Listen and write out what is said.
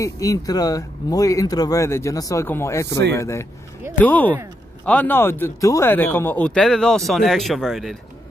Muy introverted. Yo no soy como extroverted. Tú. Oh no, tú eres como, ustedes dos son extroverted.